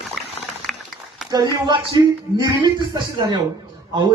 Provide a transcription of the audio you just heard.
कलियुगाची निर्मितीच तशी झाली. अहो.